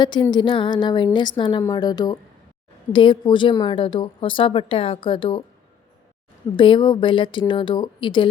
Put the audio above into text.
ಇವತ್ತಿನ ದಿನ ನಾವು ಎಣ್ಣೆ ಸ್ನಾನ ಮಾಡೋದು, ದೇವ್ರ ಪೂಜೆ ಮಾಡೋದು, ಹೊಸ ಬಟ್ಟೆ ಹಾಕೋದು, ಬೇವು ಬೆಲ್ಲ ತಿನ್ನೋದು ಇದೆಲ್ಲ.